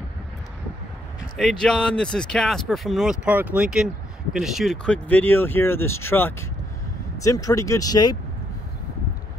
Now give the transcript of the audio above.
Hey John, this is Casper from North Park Lincoln. I'm going to shoot a quick video here of this truck. It's in pretty good shape.